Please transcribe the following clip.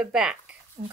The back.